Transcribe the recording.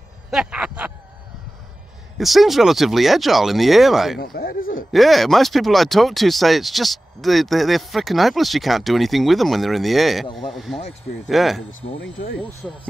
It seems relatively agile in the air, mate. Not bad, is it? Yeah, most people I talk to say it's just they're freaking hopeless. You can't do anything with them when they're in the air. Well, that was my experience this morning too.